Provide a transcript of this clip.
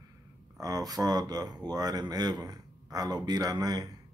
Our Father who art in heaven, hallowed be thy name.